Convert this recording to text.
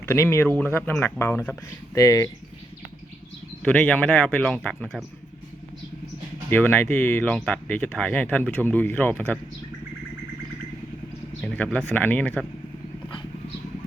ตัวนี้มีรูนะครับ น้ำหนักเบานะครับ แต่ ตัวนี้ยังไม่ได้เอาไปลองตัดนะครับ เดี๋ยววันไหนที่ลองตัดเดี๋ยวจะถ่ายให้ท่านผู้ชมดูอีกรอบนะครับ นี่นะครับ ลักษณะนี้นะครับ